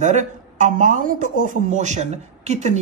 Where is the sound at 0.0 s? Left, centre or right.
Right.